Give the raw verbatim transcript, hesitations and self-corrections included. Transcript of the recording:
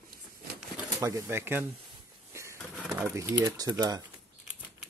Plug it back in. Over here to the